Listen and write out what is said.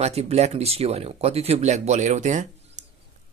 माथि ब्ल्याक निस्क्यो भन्यो। कति थियो ब्ल्याक बल हेरौँ त्यहाँ।